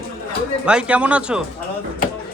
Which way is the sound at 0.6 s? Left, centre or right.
Centre.